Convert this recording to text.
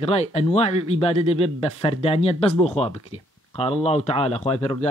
ڕای ئەنواعی عیبادە دەبێت بە فەردانیەت بەس بۆ خوا بکرێ. قال الله تعالى، خوای پەروەردگار.